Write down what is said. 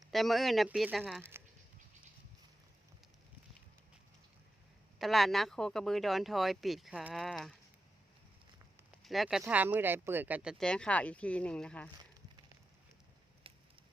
แต่มื้ออื่นนะปิดนะคะ ตลาดนัดโคกระบือดอนทอยปิดค่ะ และกระทามื้อใดเปิดก็จะแจ้งข่าวอีกทีหนึ่งนะคะ